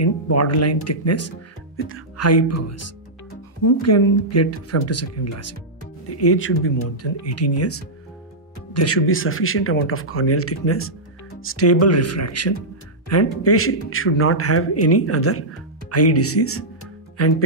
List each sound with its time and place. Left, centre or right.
0.0 s speech: left
7.2 s speech: left